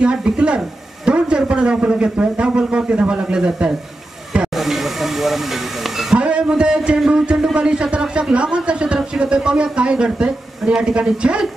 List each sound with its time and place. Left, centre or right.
0.0 s a man's voice: right
4.6 s hiss: centre
6.1 s a sound: right
6.6 s a man's voice: right